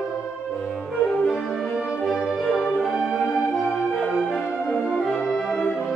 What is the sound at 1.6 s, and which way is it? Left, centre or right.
Music, centre.